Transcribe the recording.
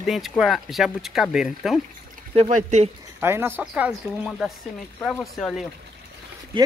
Idêntico a jabuticabeira. Então, você vai ter aí na sua casa, que eu vou mandar semente para você, olha aí, ó. E